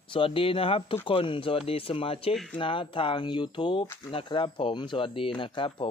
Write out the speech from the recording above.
สวัสดีนะครับทุกคนสวัสดีสมาชิกนะทาง YouTube นะครับผมสวัสดีนะครับผม